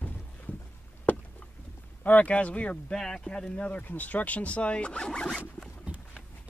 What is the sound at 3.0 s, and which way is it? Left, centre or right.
Speech, centre.